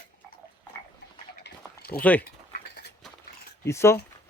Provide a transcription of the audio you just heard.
똑소이 있어?